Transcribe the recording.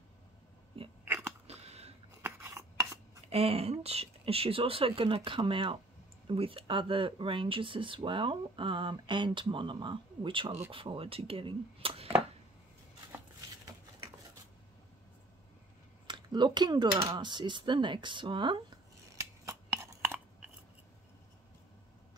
Yeah. And she's also going to come out with other ranges as well, and monomer, which I look forward to getting. Looking Glass is the next one.